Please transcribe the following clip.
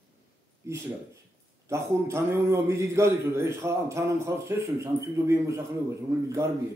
ის რაც დახურულ თანეუბნება მიდით გადითო და ეს ამ თან ამ ხალხს ესვრის, ამ მშვიდობიან მოსახლეობას, რომლებიც გარბიან.